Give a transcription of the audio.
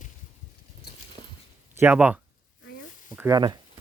สิเอาบ่ เอาหยัง มะเขือน่ะ